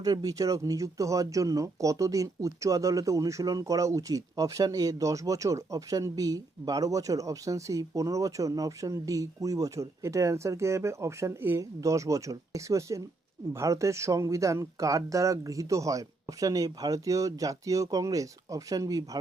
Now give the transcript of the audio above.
বিচারক নিযুক্ত হওয়ার জন্য কতদিন উচ্চ আদালতে অনুশীলন করা উচিত? অপশান এ 10 বছর, অপশান বি 12 বছর, অপশান সি 15 বছর, না অপশান ডি 20 বছর। এটার অ্যান্সার কী হবে? অপশান এ 10 বছর। নেক্সট কোয়েশ্চেন, ভারতের সংবিধান কার দ্বারা গৃহীত হয়? অপশান এ ভারতীয় জাতীয় কংগ্রেস, অপশান বি।